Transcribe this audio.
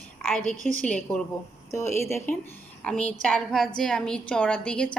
আয় রেখে সেলাই করব। তো এই দেখেন আমি চার ভাঁজে আমি চওড়ার দিকে।